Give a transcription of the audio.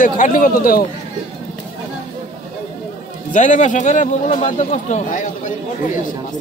খাটনি কত দেও যাইলে ব্যবসা করে বললাম বাধ্য কষ্ট।